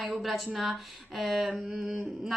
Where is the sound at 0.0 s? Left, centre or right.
Centre.